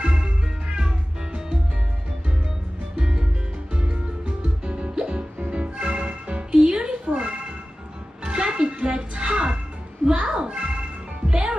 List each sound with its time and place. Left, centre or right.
0.0 s music: right
3.0 s music: right
6.5 s meow: right
8.2 s music: right